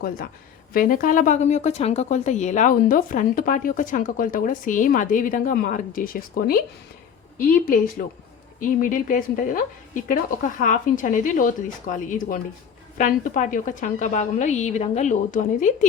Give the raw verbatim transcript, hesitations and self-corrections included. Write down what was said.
కొలత. వెనకాల భాగం యొక్క చంక కొలత ఎలా ఉందో ఫ్రంట్ పార్ట్ యొక్క చంక కొలత కూడా సేమ్ అదే విధంగా మార్క్ చేసేసుకొని ఈ ప్లేస్లో, ఈ మిడిల్ ప్లేస్ ఉంటుంది కదా, ఇక్కడ ఒక హాఫ్ ఇంచ్ అనేది లోతు తీసుకోవాలి. ఇదిగోండి, ఫ్రంట్ పార్ట్ యొక్క చంక భాగంలో ఈ విధంగా లోతు అనేది.